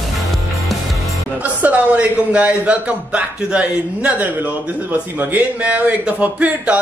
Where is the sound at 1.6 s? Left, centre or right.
Centre.